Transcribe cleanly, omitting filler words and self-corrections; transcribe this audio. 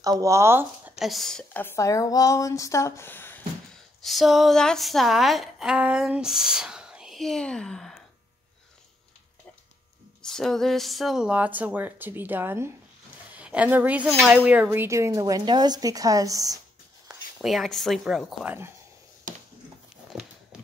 A wall, a firewall and stuff. So that's that, and yeah. So there's still lots of work to be done. And the reason why we are redoing the windows because we actually broke one.